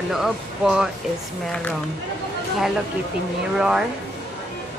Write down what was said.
Loob po is merong Hello Kitty mirror.